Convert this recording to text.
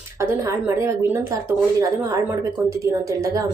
ಅದನ್ನು ಹಾಳು ಮಾಡಿದೆ, ಇವಾಗ ಇನ್ನೊಂದು ಕಾರ್ ತೊಗೊಂಡಿದ್ದೀನಿ, ಅದನ್ನು ಹಾಳು ಮಾಡಬೇಕು ಅಂತಿದ್ದೀನಿ ಅಂತ ಹೇಳಿದಾಗ.